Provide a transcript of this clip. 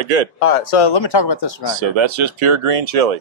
Good. All right, so let me talk about this one right here. So that's just pure green chili.